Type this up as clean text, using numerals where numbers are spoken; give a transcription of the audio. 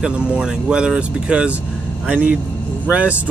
In the morning, whether it's because I need rest.